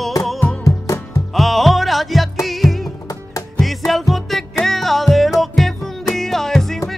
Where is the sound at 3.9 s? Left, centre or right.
Centre.